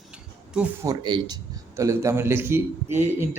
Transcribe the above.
2 4 8। তাহলে যদি আমি লিখি এ।